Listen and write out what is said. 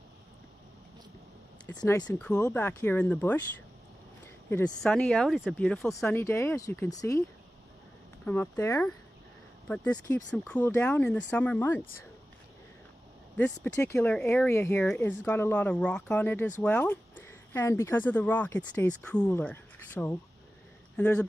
It's nice and cool back here in the bush. It is sunny out. It's a beautiful sunny day, as you can see from up there. But this keeps them cool down in the summer months. This particular area here has got a lot of rock on it as well. And because of the rock, it stays cooler. And there's a